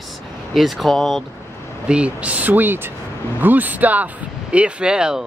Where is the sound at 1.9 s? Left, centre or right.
Centre.